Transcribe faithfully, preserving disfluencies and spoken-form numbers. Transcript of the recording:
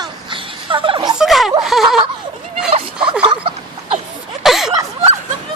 Сука!